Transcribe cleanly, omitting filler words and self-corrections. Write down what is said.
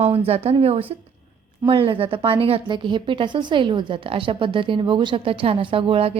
वाहून जातं आणि व्यवस्थित मळलं जातं. पाणी घातलं की हे पीठ असं सैल होत जातं. अशा पद्धतीने बघू शकता छान असा गोळा.